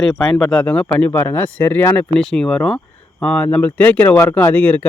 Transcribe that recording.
பயன்படுத்தாதவங்க பண்ணி பாருங்கள், சரியான ஃபினிஷிங் வரும். நம்மளுக்கு தேய்க்கிற ஒர்க்கும் அதிகம் இருக்குது.